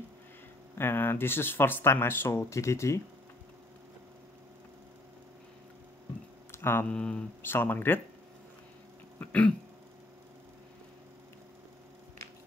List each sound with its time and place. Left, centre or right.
0.7 s speech: left
6.5 s a sound: left
6.9 s speech: centre
7.4 s speech: left
9.2 s throat clearing: centre